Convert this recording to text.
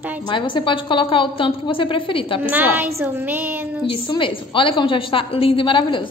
Mas você pode colocar o tanto que você preferir, tá, pessoal? Mais ou menos. Isso mesmo. Olha como já está lindo e maravilhoso.